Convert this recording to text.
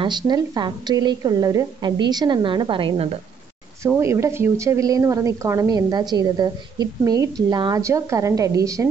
National ഫാക്ടറിയിലേക്കുള്ള ഒരു addition എന്നാണ് പറയുന്നത്. സോ ഇവിടെ ഫ്യൂച്ചർ വില്ലേ എന്ന് പറയുന്ന ഇക്കോണമി എന്താ ചെയ്തത്? It made larger current addition.